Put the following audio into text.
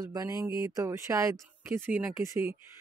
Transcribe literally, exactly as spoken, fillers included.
बनेंगी तो शायद किसी न किसी।